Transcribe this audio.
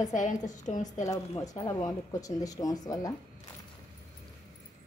శారీ అంతా స్టోన్స్ ఎలా చాలా బాగుంది లుక్ వచ్చింది స్టోన్స్ వల్ల.